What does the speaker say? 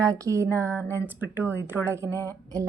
ರಾಗಿನ ನೆನೆಸ್ಬಿಟ್ಟು ಇದ್ರೊಳಗೇ ಎಲ್ಲ.